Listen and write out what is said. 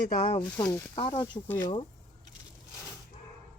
에다 우선 깔아주고요.